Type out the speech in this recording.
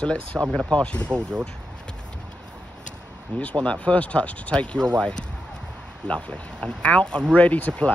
I'm going to pass you the ball, George. And you just want that first touch to take you away. Lovely. And out and ready to play.